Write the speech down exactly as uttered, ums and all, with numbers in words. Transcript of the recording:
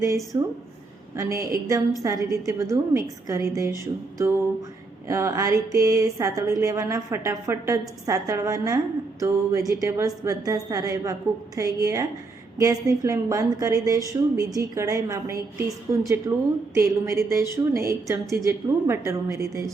દઈશું અને એકદમ સારી રીતે બધું મિક્સ કરી દઈશું. તો આ રીતે સાતળી લેવાના, ફટાફટ જ સાતળવાના. તો વેજીટેબલ્સ બધા સારા એવા કૂક થઈ ગયા. ગેસની ફ્લેમ બંધ કરી દઈશું. બીજી કઢાઈમાં આપણે એક ટીસ્પૂન જેટલું તેલ ઉમેરી દઈશું અને એક ચમચી જેટલું બટર ઉમેરી દઈશું.